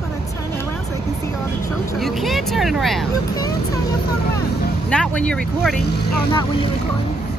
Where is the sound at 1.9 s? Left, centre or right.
Centre.